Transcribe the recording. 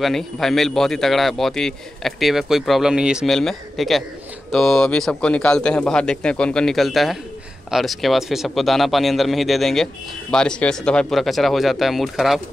नहीं भाई। मेल बहुत ही तगड़ा है, बहुत ही एक्टिव है, कोई प्रॉब्लम नहीं है इस मेल में, ठीक है। तो अभी सबको निकालते हैं बाहर, देखते हैं कौन कौन निकलता है, और इसके बाद फिर सबको दाना पानी अंदर में ही दे देंगे। बारिश की वजह से तो भाई पूरा कचरा हो जाता है, मूड ख़राब।